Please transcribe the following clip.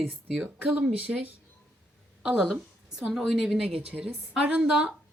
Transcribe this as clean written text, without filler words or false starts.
İstiyor. Bakalım bir şey alalım. Sonra oyun evine geçeriz. Yarın da